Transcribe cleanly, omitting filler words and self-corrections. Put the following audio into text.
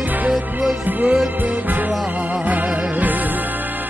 It was worth a try.